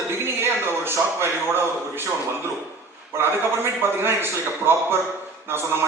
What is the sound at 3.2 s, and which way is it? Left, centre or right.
A man's voice, right.